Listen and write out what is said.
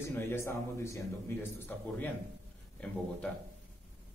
Ya estábamos diciendo, mire, esto está ocurriendo en Bogotá.